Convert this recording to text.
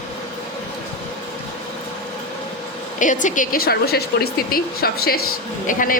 এই হচ্ছে কেকের সর্বশেষ পরিস্থিতি, সবশেষ এখানে।